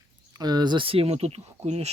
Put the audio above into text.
Засіємо тут конюшину.